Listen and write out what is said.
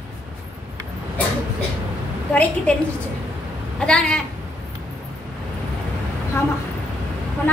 துரைக்கு தெரிஞ்சிருச்சு. அதானே? ஆமா.